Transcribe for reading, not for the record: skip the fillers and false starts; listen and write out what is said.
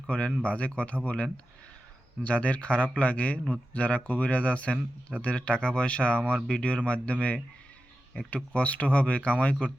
করেন, বাজে কথা বলেন, যাদের খারাপ লাগে, যারা কবিরাজ আছেন, যাদের টাকা পয়সা আমার ভিডিওর মাধ্যমে একটু কষ্ট হবে কামাই করতে।